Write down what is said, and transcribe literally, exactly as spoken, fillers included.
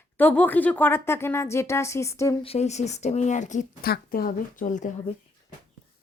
তবুও কিছু করার থাকে না, যেটা সিস্টেম সেই সিস্টেমেই আর কি থাকতে হবে, চলতে হবে।